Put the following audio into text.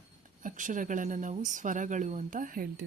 ಅಕ್ಷರಗಳನ್ನು ನಾವು ಸ್ವರಗಳು ಅಂತ ಹೇಳ್ತೀವಿ.